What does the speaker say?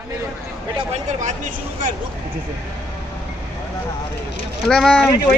बेटा बंद कर, बाद में शुरू कर। Hello ma'am.